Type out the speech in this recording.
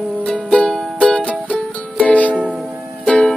এসো।